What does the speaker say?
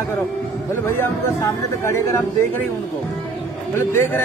करो। बोले भैया उनको सामने तो खड़े कर आप देख रहे हैं उनको। बोले देख रहे।